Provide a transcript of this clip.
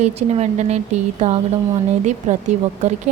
లేచిన వెంటనే టీ తాగడం అనేది ప్రతి ఒక్కరికి.